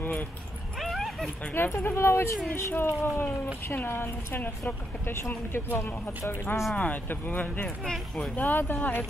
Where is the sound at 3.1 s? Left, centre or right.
Left.